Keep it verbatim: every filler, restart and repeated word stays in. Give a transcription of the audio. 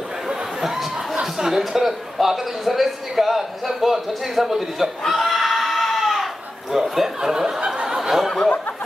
좋습니다. 일단은 아, 아까도 인사를 했으니까 다시 한번 전체 인사 한번 드리죠. 뭐야? 네? 뭐라고요? 어, 뭐야?